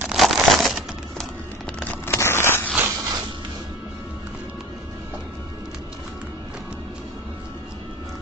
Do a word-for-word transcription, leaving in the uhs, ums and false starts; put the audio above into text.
(no speech)